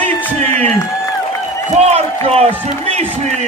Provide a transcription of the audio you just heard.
Ricsi, Farkas Misi!